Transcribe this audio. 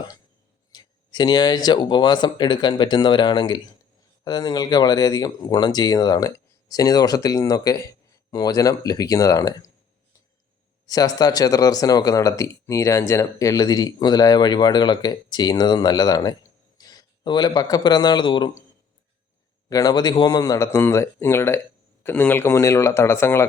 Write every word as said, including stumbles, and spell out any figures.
ശനിയാഴ്ച ഉപവാസം എടുക്കാൻ പറ്റുന്നവരാണെങ്കിൽ അത് നിങ്ങൾക്ക് വളരെയധികം ഗുണം ചെയ്യുന്നതാണ്. ശനിദോഷത്തിൽ നിന്നൊക്കെ മോചനം ലഭിക്കുന്നതാണ്. ശാസ്താ ക്ഷേത്ര ദർശനമൊക്കെ നടത്തി നീരാഞ്ജനം, എള്ളുതിരി മുതലായ വഴിപാടുകളൊക്കെ ചെയ്യുന്നതും നല്ലതാണ്. അതുപോലെ പക്കപ്പിറന്നാൾ തോറും ഗണപതി ഹോമം നടത്തുന്നത് നിങ്ങളുടെ നിങ്ങൾക്ക് മുന്നിലുള്ള തടസ്സങ്ങളൊക്കെ.